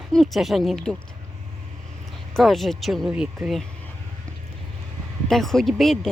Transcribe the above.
Ну, це ж анекдот. Каже чоловікові: "Та хоч би де.